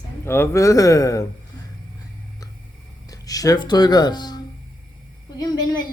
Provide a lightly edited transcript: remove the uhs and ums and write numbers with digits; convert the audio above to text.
Aferin. Şef Toygar. Bugün benim.